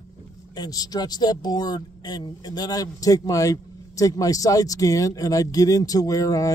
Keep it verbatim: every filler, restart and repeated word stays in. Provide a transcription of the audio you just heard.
and stretch that board, and, and then I'd take my take my side scan and I'd get into where I.